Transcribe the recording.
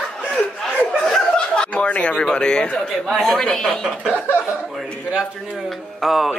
Good morning, everybody. Okay, bye. Morning. Morning. Good afternoon. Oh,